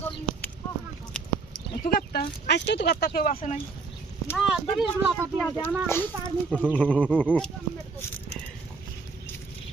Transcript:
তুগাত্তা আজকে তুগাত্তা কেউ আসে নাই। না। আমি পারমিশন।